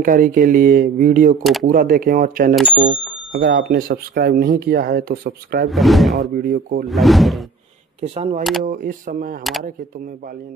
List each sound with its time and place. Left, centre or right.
0.0 s speech: right
1.4 s speech: centre
1.7 s speech: right
2.7 s speech: right
3.3 s speech: right
5.7 s speech: centre
6.3 s speech: right
6.9 s speech: centre
8.0 s speech: right
9.4 s speech: centre